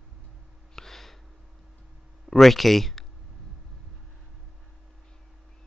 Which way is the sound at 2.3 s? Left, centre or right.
Centre.